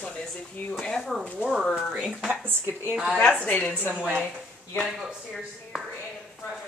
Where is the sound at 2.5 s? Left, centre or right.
Right.